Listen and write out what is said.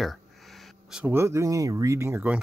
So without doing any reading or going